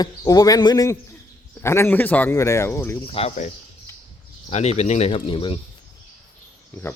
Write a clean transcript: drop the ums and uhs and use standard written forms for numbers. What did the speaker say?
โอ้บ่แม่นมือหนึ่ง อันนั้นมือสองอยู่เลยอะโอ้ลืมขาวไป อันนี้เป็นยังไงครับนี่เบิ่ง นี่ครับ